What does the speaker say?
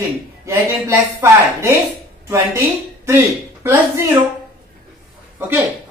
18 plus 5, it is 23 plus 0. Okay.